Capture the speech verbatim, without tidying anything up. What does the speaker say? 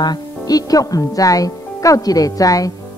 伊却毋知，到一个知。